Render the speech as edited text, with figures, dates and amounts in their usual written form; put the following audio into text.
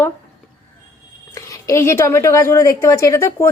এই যে টমেটো গাছগুলো দেখতে পাচ্ছি, এটা তো।